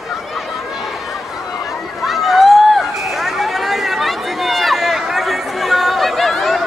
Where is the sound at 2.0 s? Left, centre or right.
Centre.